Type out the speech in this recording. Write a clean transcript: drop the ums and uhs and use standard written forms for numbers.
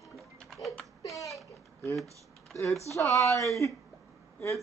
It's pink. It's shy. It's